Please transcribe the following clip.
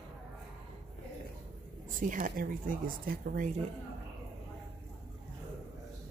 See how everything is decorated?